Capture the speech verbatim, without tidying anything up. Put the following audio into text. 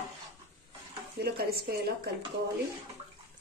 ఇందులో కలిసిపోయేలా కలుపుకోవాలి.